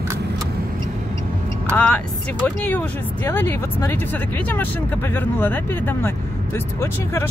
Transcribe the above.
А сегодня ее уже сделали. И вот смотрите, все-таки, видите, машинка повернула, да, передо мной. То есть очень хорошо.